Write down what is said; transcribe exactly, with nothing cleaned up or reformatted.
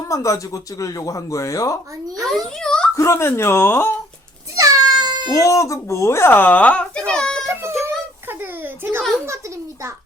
만 가지고 찍으려고 한 거예요? 아니요. 아니요. 그러면요? 짜잔! 오, 그 뭐야? 짜잔! 포켓몬 카드 제가 모은 것들입니다.